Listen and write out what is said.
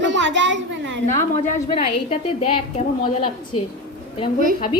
মজা আসবে না। না, মজা আসবে না। এইটাতে দেখ কেমন মজা লাগছে, এরকম করে খাবি।